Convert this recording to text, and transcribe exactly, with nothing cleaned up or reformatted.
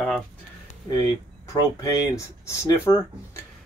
Uh, a propane sniffer.